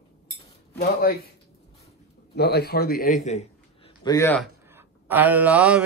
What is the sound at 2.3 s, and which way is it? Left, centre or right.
Speech, left.